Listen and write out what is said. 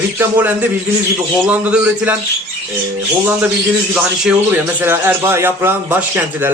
Witte Molen'de bildiğiniz gibi Hollanda'da üretilen, Hollanda bildiğiniz gibi hani şey olur ya, mesela Erbaa yaprağın başkenti derler.